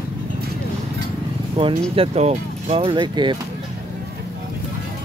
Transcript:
ฝนจะตกก็เลยเก็บ